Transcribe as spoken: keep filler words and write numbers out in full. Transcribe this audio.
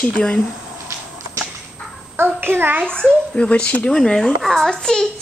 She doing? Oh, can I see? What's she doing, Riley? Oh, she.